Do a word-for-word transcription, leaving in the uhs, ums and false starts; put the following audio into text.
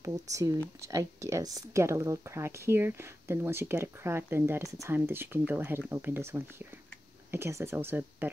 To, I guess, get a little crack here. Then once you get a crack, then that is the time that you can go ahead and open this one here. I guess that's also a better.